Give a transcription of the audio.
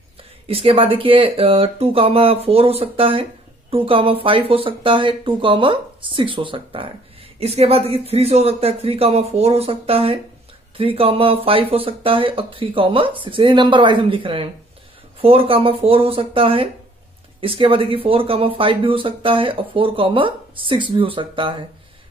इसके बाद देखिए 2, 4 हो सकता है, 2, 5 हो सकता है, 2, 6 हो सकता है। इसके बाद देखिए 3 से हो सकता है, 3, 4 हो सकता है, 3, 5 हो सकता है और 3, 6। ये नंबर वाइज हम लिख रहे हैं। 4, 4 हो सकता है। इसके बाद देखिए 4, 5 भी हो सकता है और 4, 6 भी हो सकता है।